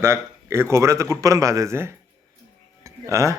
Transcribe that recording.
आता हे खोबऱ्याचं कुठपर्यंत भाजायचं आहे? हा.